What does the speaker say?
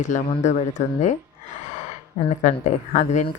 ఇట్లా ముందు పెడుతుంది, ఎందుకంటే అది వెనుక.